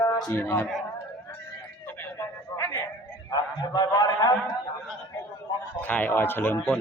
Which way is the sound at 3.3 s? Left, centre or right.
Left.